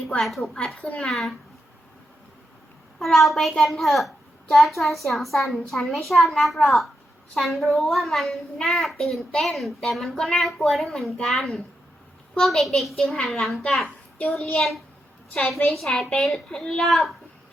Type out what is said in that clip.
กว่าถูกพัดขึ้นมา เราไปกันเถอะ จอร์จชวนเสียงสั่น ฉันไม่ชอบนักหรอก ฉันรู้ว่ามันน่าตื่นเต้น แต่มันก็น่ากลัวด้วยเหมือนกัน พวกเด็กๆจึงหันหลังกลับ จูเลียนฉายไฟฉายไปรอบ